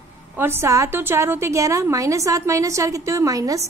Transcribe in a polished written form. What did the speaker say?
और 7 और 4 होते 11, -7 -4 कितने हुए?